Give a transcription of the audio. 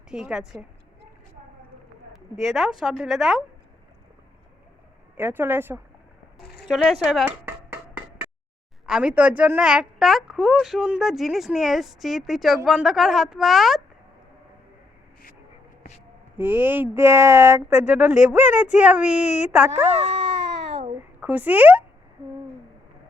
ঠিক আছে, দিয়ে দাও, সব ঢেলে দাও। এবার চলে এসো, চলে এসো। এবার আমি তোর জন্য একটা খুব সুন্দর জিনিস নিয়ে এসেছি, তুই চোখ বন্ধ কর, হাত পাত। এই দেখ, তোর জন্য লেবু এনেছি আমি, তাকা। খুশি?